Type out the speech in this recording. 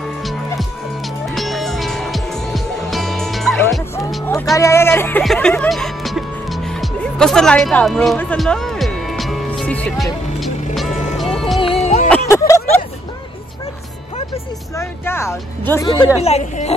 गाडी आयो, गाडी। कस्तो लाग्यो त हाम्रो Purposely slowed down. Just so you could be like.